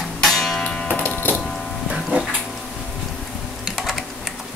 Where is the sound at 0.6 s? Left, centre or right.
Centre.